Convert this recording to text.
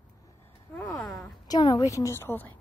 Huh. Jonah, we can just hold it.